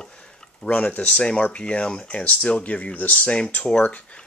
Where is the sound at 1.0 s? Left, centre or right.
Left.